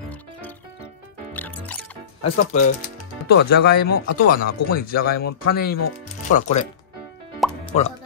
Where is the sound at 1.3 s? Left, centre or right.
Centre.